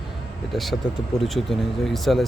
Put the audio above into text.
এটার সাথে তো পরিচিত নেই যে ঈসা।